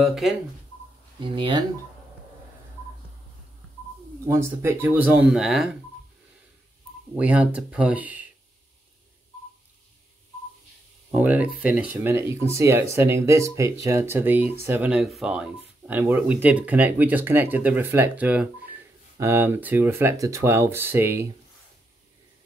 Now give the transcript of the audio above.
Working in the end. Once the picture was on there, we had to push. I'll let it finish a minute. You can see how it's sending this picture to the 705, and we did connect. We just connected the reflector to reflector 12C.